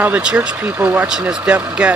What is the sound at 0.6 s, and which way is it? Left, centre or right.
Speech, right.